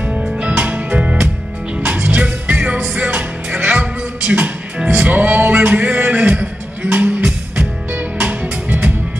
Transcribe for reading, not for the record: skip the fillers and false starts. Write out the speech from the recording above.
So just be yourself and I will too. It's all we really have to do.